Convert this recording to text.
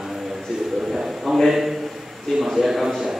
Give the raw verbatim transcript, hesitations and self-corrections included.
这个得票。当然，这嘛是爱感谢。